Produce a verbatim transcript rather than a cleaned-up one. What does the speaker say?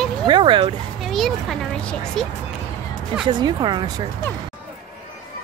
Railroad. I have a unicorn on my shirt, see? And she has a unicorn on her shirt. Yeah.